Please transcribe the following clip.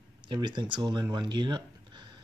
Everything's all in one unit.